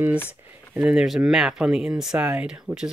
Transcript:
And then there's a map on the inside, which is